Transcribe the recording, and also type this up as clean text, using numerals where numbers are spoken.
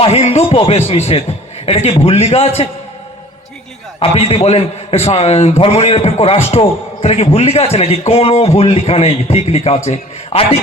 হিন্দু প্রবেশ নিষেধ, এটা কি ভুল লেখা আছে? আপনি যদি বলেন ধর্মনিরপেক্ষ রাষ্ট্র, তাহলে কি ভুল লেখা আছে নাকি? কোনো ভুল লেখা নেই, ঠিক লেখা আছে।